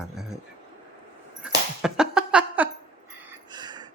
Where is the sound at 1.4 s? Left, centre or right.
Centre.